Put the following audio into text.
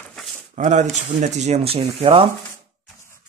أنا غادي تشوفوا النتيجة يا مشاهدينا الكرام.